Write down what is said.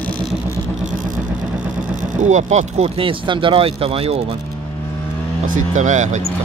Hú, a patkót néztem, de rajta van, jó van. Azt hittem elhagyta.